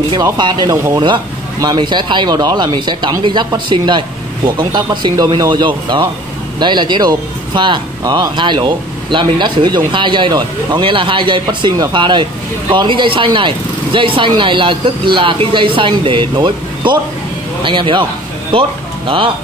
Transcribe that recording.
Cái báo pha trên đồng hồ nữa, mà mình sẽ thay vào đó là mình sẽ cắm cái jack phát sinh đây của công tắc phát sinh domino vô. Đó, đây là chế độ pha. Đó, hai lỗ là mình đã sử dụng hai dây rồi, có nghĩa là hai dây phát sinh và pha đây. Còn cái dây xanh này, dây xanh này là tức là cái dây xanh để nối cốt, anh em hiểu không? Cốt đó.